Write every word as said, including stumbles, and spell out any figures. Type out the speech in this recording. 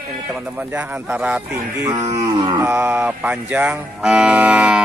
Ini teman-teman ya, antara tinggi, uh, panjang.